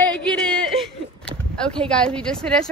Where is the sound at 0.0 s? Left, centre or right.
Centre.